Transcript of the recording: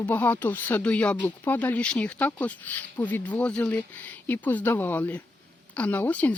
Багато в саду яблук падалішніх також повідвозили і поздавали. А на осінь.